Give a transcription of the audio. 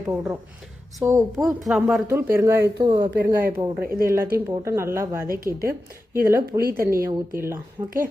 பவுட்ரும். So உப்பு, சாம்பார் தூள், பெருங்காயத்தூள், பெருங்காய பவுட்ரு, இது எல்லாத்தையும் போட்டு நல்லா வதக்கிட்டு இதில் புளி தண்ணியை ஊற்றிடலாம். ஓகே.